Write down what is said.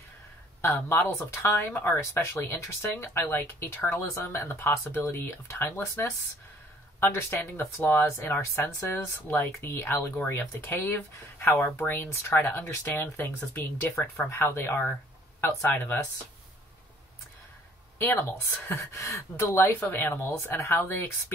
Models of time are especially interesting. I like eternalism and the possibility of timelessness. Understanding the flaws in our senses, like the allegory of the cave, how our brains try to understand things as being different from how they are outside of us. Animals. The life of animals and how they